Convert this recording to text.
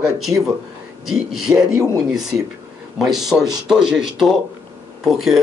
Prerrogativa de gerir o município, mas só estou gestor porque